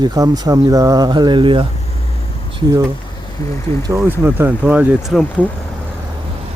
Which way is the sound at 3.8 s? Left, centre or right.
Centre.